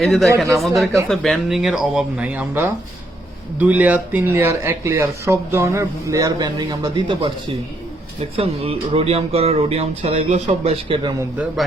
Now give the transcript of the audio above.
এই যে দেখেন, আমাদের কাছে ব্যান্ডিং এর অভাব নাই। আমরা 2 layer, 3 layer, 1 layer সব ধরনের লেয়ার ব্যান্ডিং আমরা দিতে পারছি। দেখছেন, রোডিয়াম করা, রোডিয়াম ছাড়া, এগুলো সব 22 ক্যারেটের মধ্যে।